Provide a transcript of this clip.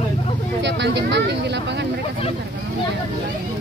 Siap banting-banting di lapangan mereka sebentar karena hujan.